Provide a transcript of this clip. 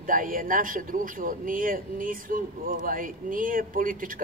Da je naše društvo nije politička.